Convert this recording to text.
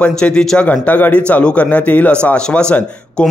पंचायतीच्या घंटागाडी चालू करण्यात येईल असं आश्वासन.